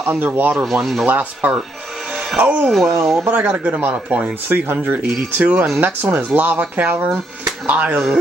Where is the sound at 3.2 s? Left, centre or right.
Right.